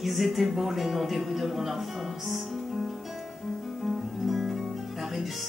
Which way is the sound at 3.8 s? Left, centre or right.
Centre.